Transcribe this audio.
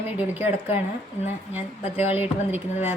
വീഡിയോയിലേക്ക് കിടക്കുകയാണ്. ഇന്ന് ഞാൻ ഭദ്രകാളിയായിട്ട് വന്നിരിക്കുന്നത് വേറെ.